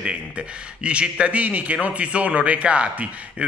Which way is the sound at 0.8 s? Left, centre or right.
Right.